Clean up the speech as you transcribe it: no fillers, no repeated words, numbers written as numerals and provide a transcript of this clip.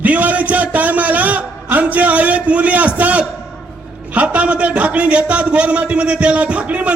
दिवाळीच्या टायमाला आमचे आयुर्वेद मुली असतात, हातामध्ये ढाकणी घेतात, गोरमाटीमध्ये त्याला ढाकणी.